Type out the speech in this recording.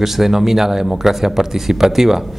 Que se denomina la democracia participativa.